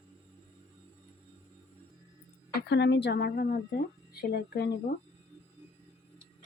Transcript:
এখন আমি জামাটার মধ্যে সেলাই করে নিব।